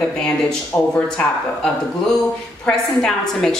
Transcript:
The bandage over top of the glue, pressing down to make